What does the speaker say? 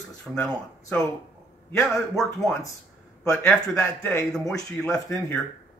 From then on. So yeah, it worked once, but after that day, the moisture you left in here